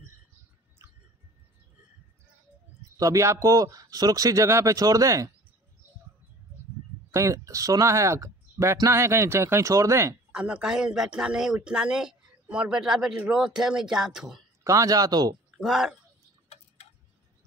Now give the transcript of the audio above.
तो अभी आपको सुरक्षित जगह पे छोड़ दें? कहीं सोना है, बैठना है, कहीं कहीं छोड़ दें? हमें कहीं बैठना नहीं, उठना नहीं। मोर बेटा बेटी रोज थे, मैं जात हूँ। कहाँ जात हो? घर।